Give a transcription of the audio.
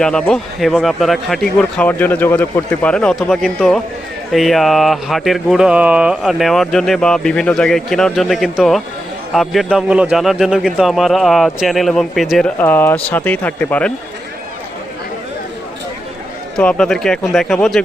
জানাবো এবং আপনারা খাঁটি গুড় খাওয়ার জন্য যোগাযোগ করতে পারেন, অথবা কিন্তু এই হাটের গুড় নেওয়ার জন্য বা বিভিন্ন জায়গায় কেনার জন্য কিন্তু আপডেট দামগুলো জানার জন্য কিন্তু আমার চ্যানেল এবং পেজের সাথেই থাকতে পারেন। তো আপনাদেরকে এখন দেখাবো যে।